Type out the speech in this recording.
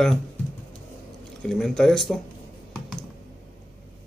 Que alimenta esto.